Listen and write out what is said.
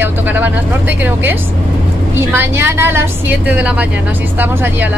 Autocaravanas Norte, creo que es. Y mañana a las 7 de la mañana, si estamos allí a las